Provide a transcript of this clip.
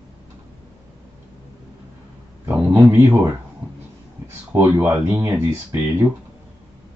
Então, no Mirror, escolho a linha de espelho.